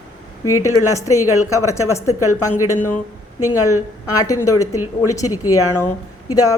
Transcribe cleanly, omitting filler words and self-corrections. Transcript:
വീട്ടിലുള്ള സ്ത്രീകൾ കവർച്ച വസ്തുക്കൾ പങ്കിടുന്നു. നിങ്ങൾ ആട്ടിൻതൊഴുത്തിൽ ഒളിച്ചിരിക്കുകയാണോ? ഇതാ.